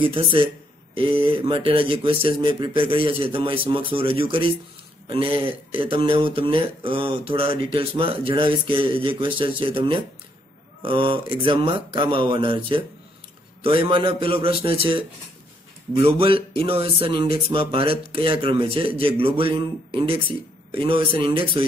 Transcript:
થશે એ માટેના જે ક્વેશ્ચન્સ મેં પ્રિપેર કર્યા છે તમારી સમક્ષ હું રજૂ કરીશ અને એ તમને હું થોડા ડિટેલ્સમાં જણાવીશ કે જે ક્વેશ્ચન છે તમને એક્ઝામમાં કામ આવવાના છે. તો એમાંના પેલો પ્રશ્ન છે, ગ્લોબલ ઇનોવેશન ઇન્ડેક્સમાં ભારત કયા ક્રમે છે? જે global innovation index હોય.